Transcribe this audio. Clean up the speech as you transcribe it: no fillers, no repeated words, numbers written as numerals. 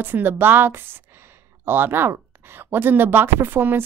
What's in the box? Oh, I'm not. What's in the box performance?